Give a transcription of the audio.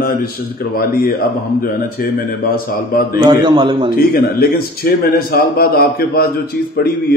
Registration करवा ली है, अब हम जो है ना 6 महीने बाद, साल बाद देंगे, ठीक है ना। लेकिन 6 महीने साल बाद आपके पास जो चीज पड़ी हुई।